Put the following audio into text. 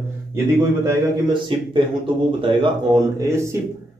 यदि कोई बताएगा कि मैं शिप पे हूं तो वो बताएगा on a ship.